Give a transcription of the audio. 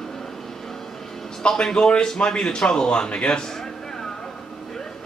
Stop and go race might be the trouble one, I guess.